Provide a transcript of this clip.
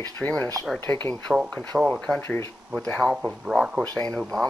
Extremists are taking control of countries with the help of Barack Hussein Obama.